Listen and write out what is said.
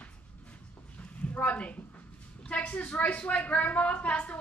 Rodney. Texas Raceway grandma passed away.